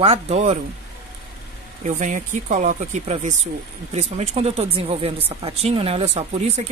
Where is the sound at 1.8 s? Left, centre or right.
Right.